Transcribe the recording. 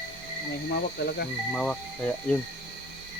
May humawak talaga. Humawak. Kaya yun.